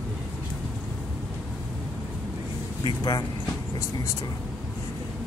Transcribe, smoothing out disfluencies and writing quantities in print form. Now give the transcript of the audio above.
Big Ben, Westminster.